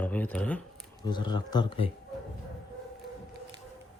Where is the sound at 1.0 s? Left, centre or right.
Centre.